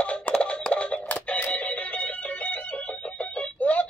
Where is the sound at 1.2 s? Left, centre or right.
Left.